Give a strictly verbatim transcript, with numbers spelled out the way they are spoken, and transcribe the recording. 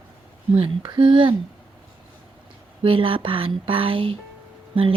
เหมือนเพื่อน เวลาผ่านไป